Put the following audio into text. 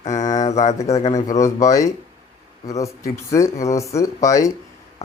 താഴത്തേക്ക് നിൽക്കണ Firoz bye, Firoz tips, Firoz bye.